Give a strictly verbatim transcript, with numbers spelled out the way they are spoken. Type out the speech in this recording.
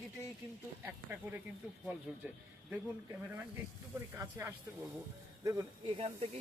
কিন্তু একটা করে কিন্তু ফল ঝুলছে। দেখুন, ক্যামেরাম্যানকে একটুখানি কাছে আসতে বলবো। দেখুন, এখান থেকেই।